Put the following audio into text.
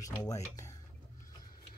There's no light.